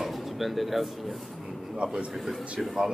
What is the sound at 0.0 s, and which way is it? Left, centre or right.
Speech, centre.